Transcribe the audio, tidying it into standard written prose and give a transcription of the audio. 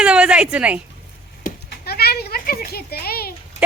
जवळ जायचं नाही. हो का, आम्ही बघ कसं खेळतोय.